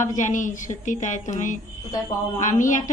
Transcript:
জানি, সত্যি তাই তুমি। কোথায় পাবো মা? আমি একটা।